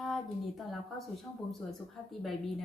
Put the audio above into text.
ยินดีต้อนรับเข้าสู่ช่องผมสวยสุภาพตีใบบีนะ